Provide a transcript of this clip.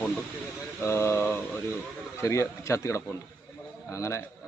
ഉണ്ട്, ഒരു ചെറിയ പിച്ചാത്തി കിടപ്പുണ്ട്. അങ്ങനെ.